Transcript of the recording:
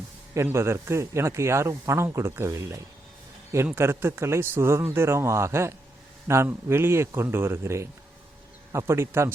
என்பதற்கு எனக்கு யாரும் பணம் கொடுக்கவில்லை. என் கருத்துக்களை சுதந்திரமாக நான் வெளியே கொண்டு வருகிறேன். அப்படித்தான்.